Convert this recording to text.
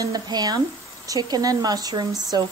In the pan, chicken and mushrooms.